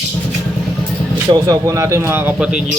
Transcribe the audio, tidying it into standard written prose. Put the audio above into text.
Isawsaw po natin mga kapatid.